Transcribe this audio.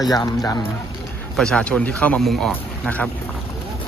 ยายามดัน ประชาชนที่เข้ามามุงออกนะครับ